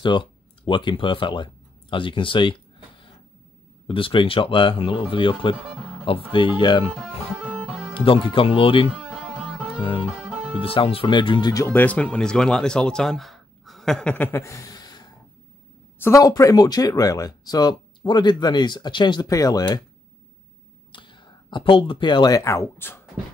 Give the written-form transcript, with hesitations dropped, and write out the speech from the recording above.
So working perfectly, as you can see with the screenshot there and the little video clip of the Donkey Kong loading, with the sounds from Adrian Digital Basement when he's going like this all the time. So that was pretty much it, really. So what I did then is I changed the PLA. I pulled the PLA out.